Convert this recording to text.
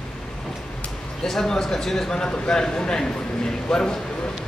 ¿De esas nuevas canciones van a tocar alguna en El Cuervo?